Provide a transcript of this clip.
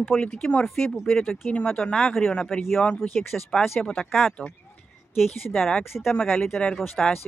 Πολιτική μορφή που πήρε το κίνημα των άγριων απεργιών που είχε ξεσπάσει από τα κάτω και είχε συνταράξει τα μεγαλύτερα εργοστάσια.